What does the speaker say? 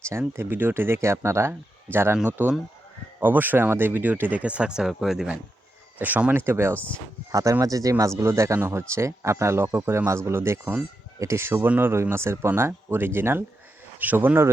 তো ভিডিওটি দেখে আপনারা যারা নতুন অবশ্যই আমাদের ভিডিওটি দেখে সাবস্ক্রাইব করে দিবেন। তো সম্মানিত বেয়স, হাতের মাঝে যে মাছগুলো দেখানো হচ্ছে আপনারা লক্ষ্য করে মাছগুলো দেখুন। এটি সুবর্ণ রুই মাছের পোনা, অরিজিনাল সুবর্ণ।